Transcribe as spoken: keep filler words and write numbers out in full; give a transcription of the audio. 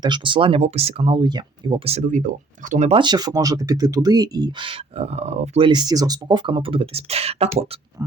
Теж посилання в описі каналу є і в описі до відео. Хто не бачив, можете піти туди і е, в плейлісті з розпаковками подивитись. Так от.